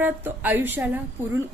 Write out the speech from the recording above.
तो आयुष्याला पुरून.